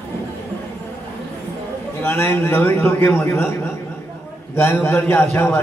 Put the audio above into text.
हे गाणं आहे नवीन टोकेमधलं, गायनकरची आशा.